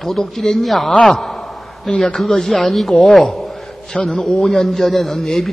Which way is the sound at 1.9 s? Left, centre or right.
Centre.